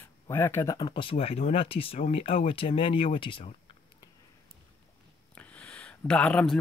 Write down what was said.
وهكذا أنقص واحد هنا 998. ضع الرمز.